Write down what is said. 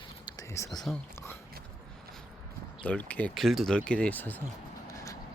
돼 있어서 넓게, 길도 넓게 돼 있어서.